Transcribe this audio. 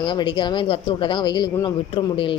வெடிக்காலமே இந்த வத்தல் விட்டாதாங்க வெயிலுக்கு நம்ம விட்டுற முடியும்.